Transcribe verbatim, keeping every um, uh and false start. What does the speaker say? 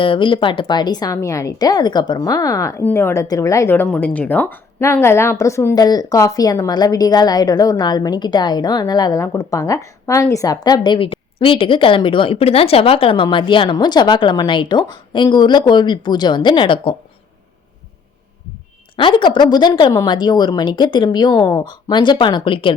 வில்லுப்பாட்டு பாடி சாமி ஆடிட்டு அதுக்கப்புறமா இதோட திருவிழா இதோட முடிஞ்சிடும். நாங்கள்லாம் அப்புறம் சுண்டல், காஃபி அந்த மாதிரிலாம் விடியகால் ஆகிடும்ல, ஒரு நாலு மணிக்கிட்ட ஆகிடும். அதனால் அதெல்லாம் கொடுப்பாங்க. வாங்கி சாப்பிட்டு அப்படியே வீட்டு வீட்டுக்கு கிளம்பிடுவோம். இப்படி தான் செவ்வாய்க்கிழமை மத்தியானமும் செவ்வாய்க்கிழமை நைட்டும் எங்கள் ஊரில் கோவில் பூஜை வந்து நடக்கும். அதுக்கப்புறம் புதன்கிழமை மதியம் ஒரு மணிக்கு திரும்பியும் மஞ்சப்பானை குளிக்கிறது.